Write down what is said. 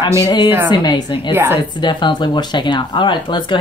I mean, it's amazing. It's definitely worth checking out. All right, let's go.